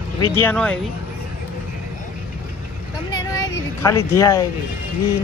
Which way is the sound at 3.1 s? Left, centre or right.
Centre.